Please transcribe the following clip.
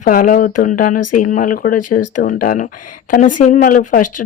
Follow అవుతుంటాను. సినిమాలు కూడా చూస్తూ ఉంటాను. తన సినిమాలు ఫస్ట్.